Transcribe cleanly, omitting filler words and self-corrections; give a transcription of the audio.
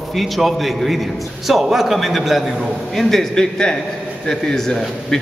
Each of the ingredients. So, welcome in the blending room. In this big tank that is